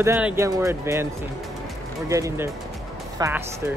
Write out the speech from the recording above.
But then again, we're advancing. We're getting there faster.